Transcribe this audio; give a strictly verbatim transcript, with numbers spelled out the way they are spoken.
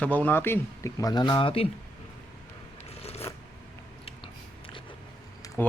Sabaw natin. Tikman na natin.